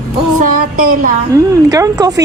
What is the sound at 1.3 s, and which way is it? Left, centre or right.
Speech, centre.